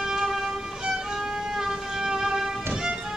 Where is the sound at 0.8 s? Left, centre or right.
Centre.